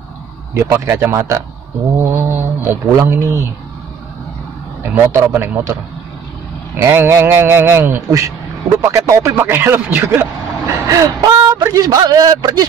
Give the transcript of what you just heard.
Dia pakai kacamata. Oh, mau pulang ini. Naik motor apa naik motor? Ngeng ngeng ngeng ngeng ngeng. Ush, udah pakai topi, pakai helm juga. Wah, persis banget, persis.